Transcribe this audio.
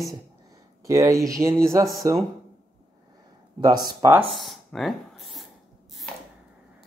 Que é a higienização das pás, né?